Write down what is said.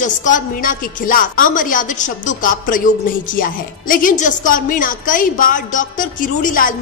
जसकौर मीणा के खिलाफ अमर्यादित शब्दों का प्रयोग नहीं किया है। लेकिन जसकौर मीणा कई बार डॉक्टर किरोड़ीलाल